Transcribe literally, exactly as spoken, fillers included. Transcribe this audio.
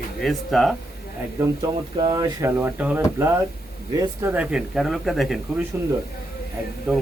ড্রেসটা একদম চমৎকার, সালোয়ারটা হবে ব্ল্যাক। ড্রেসটা দেখেন, ক্যাটালগটা দেখেন, খুবই সুন্দর একদম।